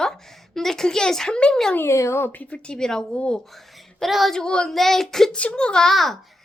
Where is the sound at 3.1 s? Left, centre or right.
Left.